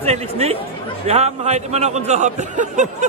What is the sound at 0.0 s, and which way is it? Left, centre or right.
A man's voice, centre.